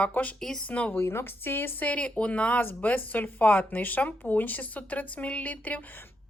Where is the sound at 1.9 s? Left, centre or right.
Left.